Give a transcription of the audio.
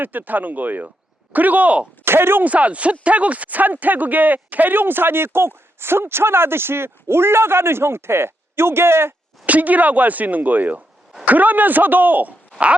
뜻하는 거예요. 그리고 계룡산, 수태극, 산태극의 계룡산이 꼭 승천하듯이 올라가는 형태, 요게 비기라고 할 수 있는 거예요. 그러면서도.